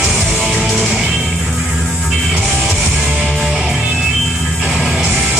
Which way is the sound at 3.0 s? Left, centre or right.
Right.